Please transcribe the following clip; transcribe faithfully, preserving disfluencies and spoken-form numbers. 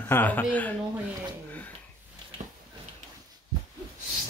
Stop being annoying.